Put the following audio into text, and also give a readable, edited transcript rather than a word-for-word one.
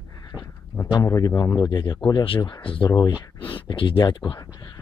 А там вроде бы он дядя Коля жив, здоровий такий дядько.